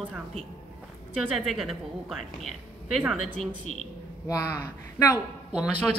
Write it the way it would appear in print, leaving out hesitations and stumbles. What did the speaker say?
藏品，就在这个的博物馆里面，非常的惊奇。哇，那我们说。